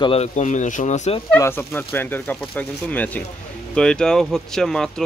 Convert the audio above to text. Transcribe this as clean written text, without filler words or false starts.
Colour combination আছে, plus আপনার প্যান্টের কাপড়টা কিন্তু ম্যাচিং। তো এটাও হচ্ছে মাত্র